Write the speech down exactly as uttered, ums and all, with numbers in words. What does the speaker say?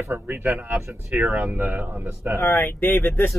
Different regen options here on the on the stem. All right, David, this is.